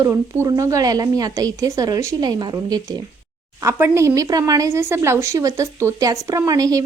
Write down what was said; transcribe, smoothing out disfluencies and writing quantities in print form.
करून पूर्ण गळ्याला मी आता इथे सरळ शिलाई मारून घेते. आपण नेहमीप्रमाणे जसं ब्लाऊज शिवत असतो त्याचप्रमाणे हे.